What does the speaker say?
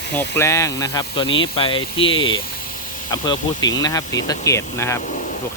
6 แรงนะครับ ตัวนี้ไปที่ อำเภอภูสิงห์นะครับศรีสะเกษนะครับลูก